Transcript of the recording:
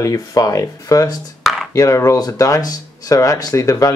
5. First, yellow rolls a dice, so actually the value